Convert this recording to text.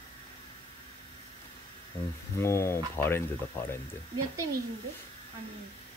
오, 바랜드다, 바랜드. 몇 대 몇인데? 아니.